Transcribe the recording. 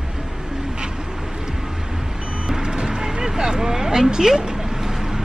Thank you.